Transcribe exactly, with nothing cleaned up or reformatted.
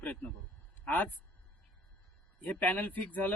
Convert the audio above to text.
प्रयत्न करू. आज हे पॅनल फिक्स झालं.